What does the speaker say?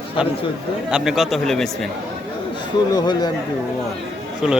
14.5। আপনি কত হলে বেচবেন? 16 হলে আমি দেবো। 16।